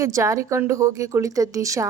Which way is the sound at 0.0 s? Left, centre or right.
Right.